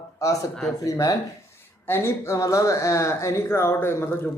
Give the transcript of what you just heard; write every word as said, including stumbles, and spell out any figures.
आ सकते हो फ्री में। एनी मतलब एनी क्राउड मतलब जो।